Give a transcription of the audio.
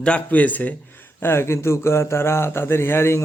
ডাক পেয়েছে, হ্যাঁ, কিন্তু তারা তাদের হিয়ারিং।